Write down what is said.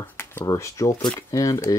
Reverse Joltik, and a